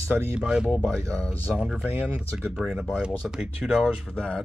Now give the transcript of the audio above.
Study Bible by Zondervan. That's a good brand of Bibles. I paid $2 for that.